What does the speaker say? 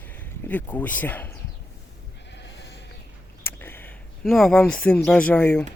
Вікуся. Ну, а вам всім бажаю.